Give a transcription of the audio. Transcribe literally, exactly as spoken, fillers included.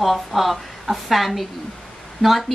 Of uh, a family. Not.